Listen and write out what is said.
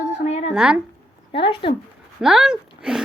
Sana yer açtım. Lan. Yer açtım. Lan.